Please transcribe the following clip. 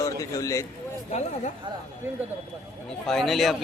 वरती ठेवले आहेत आणि फायनली.